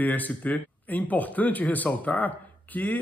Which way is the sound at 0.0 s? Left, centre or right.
Left.